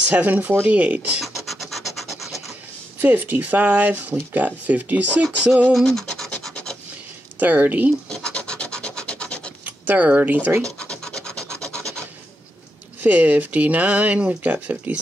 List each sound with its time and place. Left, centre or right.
0.1 s speech: right
1.2 s scratch: centre
3.0 s speech: right
5.9 s scratch: centre
7.3 s speech: right
8.1 s rub: centre
9.7 s speech: right
10.8 s rub: centre
13.0 s speech: right